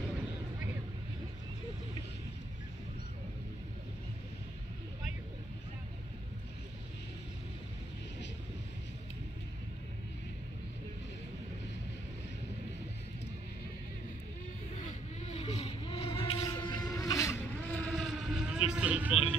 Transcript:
These are so funny.